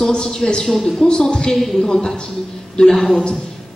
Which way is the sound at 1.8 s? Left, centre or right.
Centre.